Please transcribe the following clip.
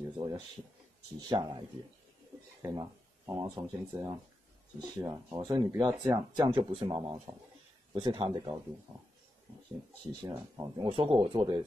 的时候要挤下来一点，可以吗？毛毛虫先这样挤下来，哦，所以你不要这样，这样就不是毛毛虫，不是它的高度啊。先挤下来，哦，我说过我做的。